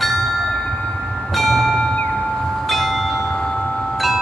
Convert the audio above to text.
(no speech)